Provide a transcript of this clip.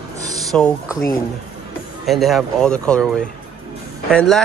So clean. And they have all the colorway. And last